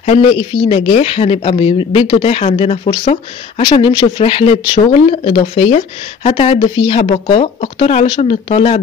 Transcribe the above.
هنلاقي فيه نجاح، هنبقى بتتاح عندنا فرصة عشان نمشي في رحلة شغل إضافية هتعد فيها بقاء أكتر علشان نطلع.